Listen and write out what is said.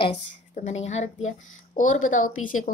S, तो मैंने यहाँ रख दिया। और बताओ पी से।